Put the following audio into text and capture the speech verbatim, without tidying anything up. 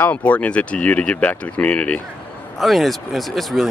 How important is it to you to give back to the community? I mean, it's, it's, it's really